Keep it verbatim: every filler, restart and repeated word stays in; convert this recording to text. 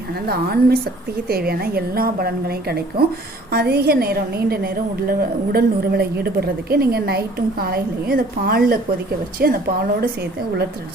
அந்த ஆண்மை சக்திக்கு தேவையான எல்லா பலன்களையும் கிடைக்கும். அதிக நேரம், நீண்ட நேரம் உடல் உடல் உறவில் ஈடுபடுறதுக்கு நீங்கள் நைட்டும் காலையிலையும் இதை பாலில் கொதிக்க வச்சு அந்த பாலோடு சேர்த்து உலர்த்தி.